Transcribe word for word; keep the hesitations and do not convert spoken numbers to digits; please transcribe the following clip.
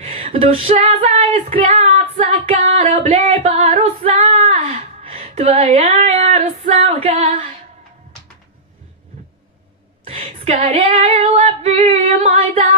В душе заискрятся кораблей паруса. Твоя я русалка. Скорее лови мой.